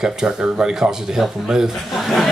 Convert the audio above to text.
Pickup truck. Everybody calls you to help them move.